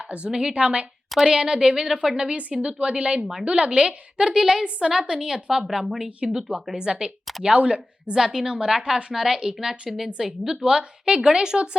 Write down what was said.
अजूनही ठाम आहे. पर्यायानं देवेंद्र फडणवीस हिंदुत्ववादी लाईन मांडू लागले तर ती लाईन सनातनी अथवा ब्राह्मणी हिंदुत्वाकडे जाते. या उलट जातीनं मराठा असणाऱ्या एकनाथ शिंदेचं हिंदुत्व हे गणेशोत्सव.